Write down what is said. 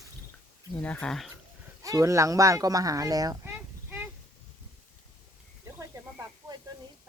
นี่นะคะ สวนหลังบ้านก็มาหาแล้ว เดี๋ยวค่อยจะมาบักกล้วยต้นนี้